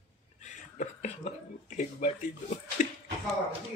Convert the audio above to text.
Doctor बाबू एक बाटी दो।